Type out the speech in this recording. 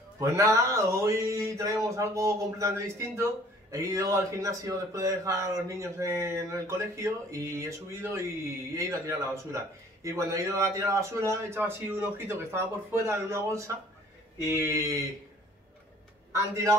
Pues nada, hoy traemos algo completamente distinto. He ido al gimnasio después de dejar a los niños en el colegio y he subido y he ido a tirar la basura. Y cuando he ido a tirar la basura he echado así un ojito que estaba por fuera en una bolsa y han tirado.